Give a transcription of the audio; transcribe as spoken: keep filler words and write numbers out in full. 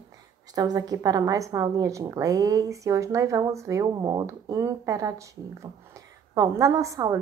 Estamos aqui para mais uma aulinha de inglês e hoje nós vamos ver o modo imperativo. Bom, na nossa aula